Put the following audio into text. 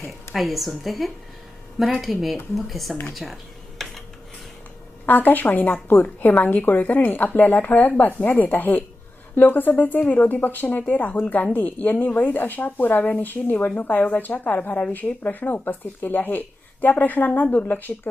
आइए सुनते हैं मराठी में मुख्य समाचार. आकाशवाणी नागपूर, हेमांगी कुलकर्णी आपल्याला ठळक बातम्या देत आहे. लोकसभेचे विरोधी पक्षनेते राहुल गांधी यांनी वैध अशा पुराव्यानिशी निवडणूक आयोगाच्या कारभाराविषयी प्रश्न उपस्थित केले आहे. त्या प्रश्नांना दुर्लक्षित.